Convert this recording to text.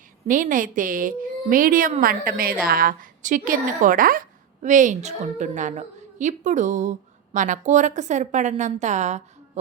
నేనైతే మీడియం మంట మీద చికెన్ని కూడా వేయించుకుంటున్నాను. ఇప్పుడు మన కూరకు సరిపడినంత.